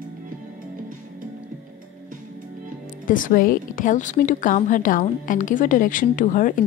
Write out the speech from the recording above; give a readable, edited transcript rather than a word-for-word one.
This way, it helps me to calm her down and give a direction to her in